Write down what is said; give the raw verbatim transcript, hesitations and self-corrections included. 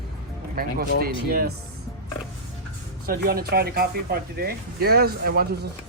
Mangosteen. Yes. So do you want to try the coffee for today? Yes, I want to.